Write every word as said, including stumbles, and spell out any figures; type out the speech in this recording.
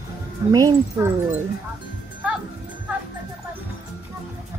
Main pool.